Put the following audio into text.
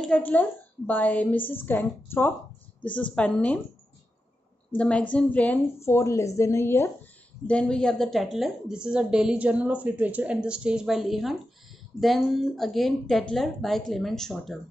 Tatler by Mrs. Cranthorpe. This is pen name. The magazine ran for less than a year. Then we have the Tatler. This is a daily journal of literature and the stage by Leigh Hunt. Then again Tatler by Clement Shorter.